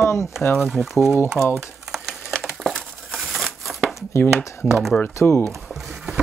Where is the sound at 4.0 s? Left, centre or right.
Left.